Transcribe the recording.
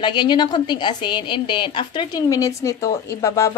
Lagyan nyo ng konting asin and then after 10 minutes nito, ibababa